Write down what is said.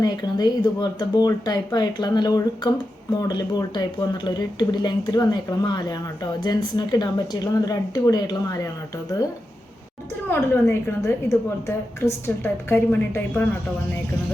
വന്നേക്കണത് ഇതുപോലത്തെ ball type ആയിട്ടുള്ള നല്ല ഒഴുക്കം model ball type വന്നിട്ടുള്ള ഒരു 8 പിടി ലെങ്ത്തിൽ വന്നേക്കണ മാലയാണ് കേട്ടോ. ജെൻസിനൊക്കെ ഇടാൻ പറ്റിയിട്ടുള്ള നല്ലൊരു അടിപൊളിയായിട്ടുള്ള മാലയാണ് കേട്ടോ അത്. അടുത്തൊരു മോഡൽ വന്നേക്കണത് ഇതുപോലത്തെ ക്രിസ്റ്റൽ ടൈപ്പ് കരിമണി ടൈപ്പാണ് കേട്ടോ വന്നേക്കണത്.